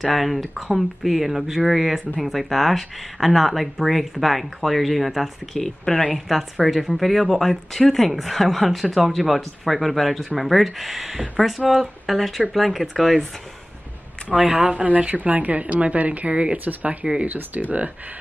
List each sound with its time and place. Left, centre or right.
0.0 s speech: centre
5.9 s speech: left
6.1 s speech: centre
14.3 s speech: right
14.9 s speech: right
16.5 s speech: right